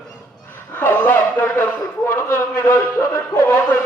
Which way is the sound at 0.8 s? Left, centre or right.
Left.